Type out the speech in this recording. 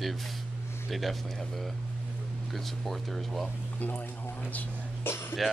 They definitely have a good support there as well. Annoying horns. Yeah.